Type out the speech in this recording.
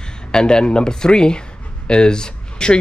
And then number three is make sure